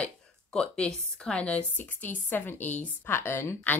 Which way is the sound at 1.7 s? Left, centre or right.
Left.